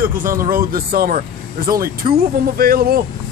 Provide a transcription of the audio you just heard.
Vehicles on the road this summer. There's only two of them available.